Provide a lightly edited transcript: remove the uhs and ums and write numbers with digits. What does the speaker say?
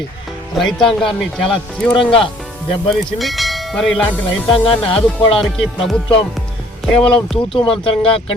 రైతాంగాన్ని చాలా తీవ్రంగా దెబ్బతీసింది. మరి ఇలాంటి రైతాంగాన్ని ఆదుకోవడానికి ప్రభుత్వం కేవలం తూతూ మంత్రంగా.